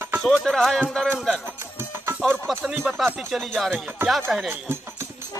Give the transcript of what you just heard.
सोच रहा है अंदर अंदर, और पत्नी बताती चली जा रही है। क्या कह रही है?